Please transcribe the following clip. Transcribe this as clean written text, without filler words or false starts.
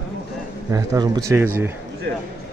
ད་རིན་པོ་ཆེ་གི་ཅིག་